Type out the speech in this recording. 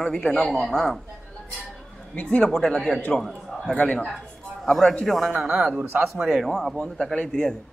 வீட்டில் என்ன பண்ணுவாங்கன்னா மிக்சியில் போட்டு எல்லாத்தையும் அடிச்சிருவாங்க தக்காளிலாம். அப்புறம் அடிச்சுட்டு வணங்கினாங்கன்னா அது ஒரு சாஸ் மாதிரி ஆகிடும். அப்போ வந்து தக்காளியே தெரியாது.